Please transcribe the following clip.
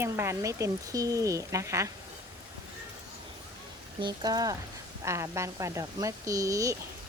ยังบานไม่เต็มที่นะคะ นี่ก็ บานกว่าดอกเมื่อกี้